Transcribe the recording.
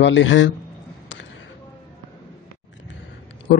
वाले हैं। और।